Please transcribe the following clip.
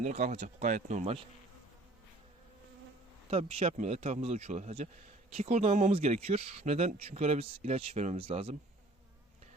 Kalkacak. Bu gayet normal. Tabi bir şey yapmıyor. Etrafımızda uçuyorlar sadece. Kek oradan almamız gerekiyor. Neden? Çünkü oraya biz ilaç vermemiz lazım.